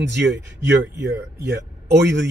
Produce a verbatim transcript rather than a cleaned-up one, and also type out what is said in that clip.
Your, your, your, your oily.